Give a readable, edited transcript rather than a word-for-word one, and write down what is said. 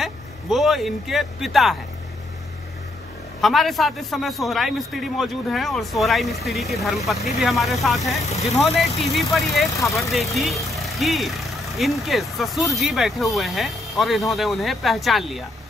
वो इनके पिता हैं। हमारे साथ इस समय सोहराई मिस्त्री मौजूद हैं और सोहराई मिस्त्री की धर्मपत्नी भी हमारे साथ हैं, जिन्होंने टीवी पर ये खबर देखी कि इनके ससुर जी बैठे हुए हैं और इन्होंने उन्हें पहचान लिया।